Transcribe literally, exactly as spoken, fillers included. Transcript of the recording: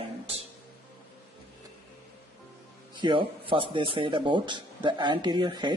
Here, first they said about the anterior head.